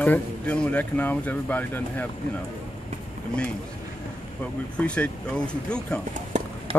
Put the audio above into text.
Dealing with economics, everybody doesn't have, the means. But we appreciate those who do come.